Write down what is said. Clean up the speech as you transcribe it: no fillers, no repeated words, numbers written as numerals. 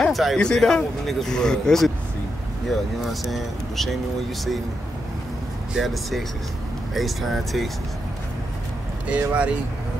You see that? I'm whooping niggas for That's it. Yeah, you know what I'm saying? Buscemi when you see me. Dallas, Texas. H-Town, Texas. Everybody.